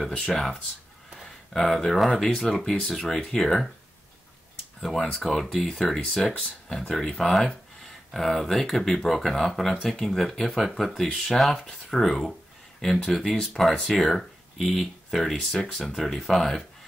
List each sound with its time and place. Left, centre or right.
0.3 s speech: centre
3.1 s speech: centre
3.3 s speech: centre
4.7 s speech: centre